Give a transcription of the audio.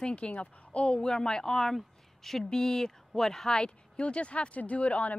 Thinking of, oh, where my arm should be, what height. You'll just have to do it on a